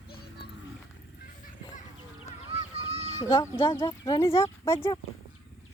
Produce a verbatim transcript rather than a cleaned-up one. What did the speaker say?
যাও যাও যাও রনি, যাও, বাদ যাও।